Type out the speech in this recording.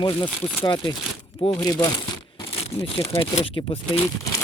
Можна спускати погріба. Ну, ще хай трошки постоїть.